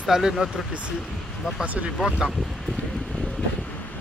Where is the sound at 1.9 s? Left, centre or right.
Centre.